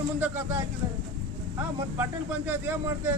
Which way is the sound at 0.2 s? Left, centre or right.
Centre.